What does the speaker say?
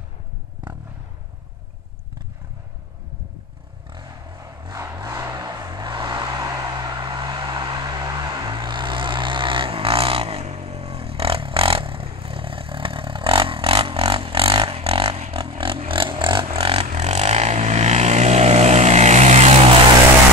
(no speech)